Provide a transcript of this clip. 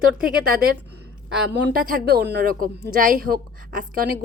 থেকে তাদের মনটা থাকবে অন্যরকম। যাই হোক, আজকে অনেক।